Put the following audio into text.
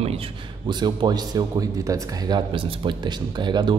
O seu pode ser ocorrido de estar descarregado, por exemplo, você pode testar no carregador.